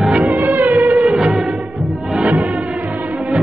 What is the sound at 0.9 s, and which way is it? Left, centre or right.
Music, centre.